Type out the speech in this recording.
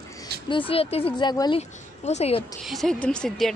दूसरी होती है जिगजैग वाली, वो सही होती है, तो एकदम सीधी।